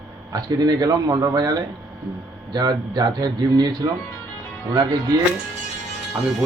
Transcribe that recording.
আজকে দিনে গেলাম মন্ডল বাজারে, যারা থেকে ডিম নিয়েছিলাম ওনাকে গিয়ে আমি।